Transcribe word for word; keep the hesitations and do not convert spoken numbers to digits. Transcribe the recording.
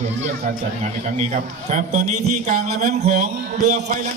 ส่วนเรื่องการจัดงานในครั้งนี้ครับ ครับตอนนี้ที่กลางลำน้ำโขงเรือไฟลำ